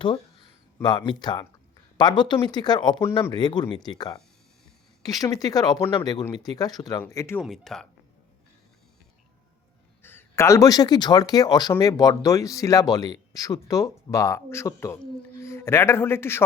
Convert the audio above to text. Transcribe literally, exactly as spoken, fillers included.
বা মিথ্যা। পার্বত্য মৃত্তিকার অপর নাম রেগুর মৃত্তিকা। কৃষ্ণ মৃত্তিকার অপর নাম রেগুর মৃত্তিকা, সুতরাং এটিও মিথ্যা। কালবৈশাখী ঝড়কে অসমে বরদৈ শিলা বলে, সত্য বা সত্য। র্যাডার হলো একটি।